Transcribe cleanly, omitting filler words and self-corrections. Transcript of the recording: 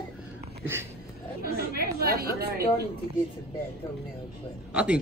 I'm starting to get some bad toenails, but I think.